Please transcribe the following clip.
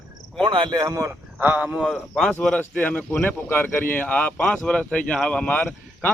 કોણ આલે હમોન? આ હમો 5 વર્ષથી અમે કોને પુકાર કરીએ? આ 5 વર્ષ થઈ ગયા, હવે અમાર. કાં.